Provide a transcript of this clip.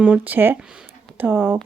মুড়ছে। তো।